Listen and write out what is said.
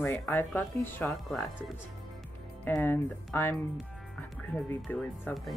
Anyway, I've got these shot glasses and I'm gonna be doing something.